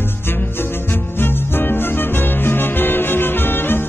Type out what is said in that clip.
(no speech)